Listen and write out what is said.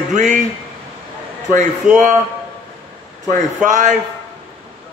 23, 24, 25.